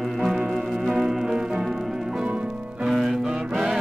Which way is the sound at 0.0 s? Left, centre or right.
Centre.